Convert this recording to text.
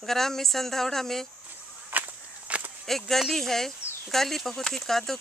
ग्राम mission धावड़ा में एक गली है, गली बहुत ही कादो।